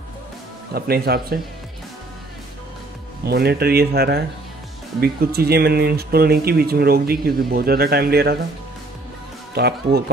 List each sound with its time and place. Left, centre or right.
0.7 s speech: right
3.3 s speech: right
9.5 s speech: right